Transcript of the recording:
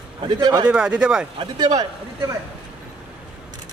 आदित्य भाई, आदित्य भाई, आदित्य भाई, आदित्य भाई।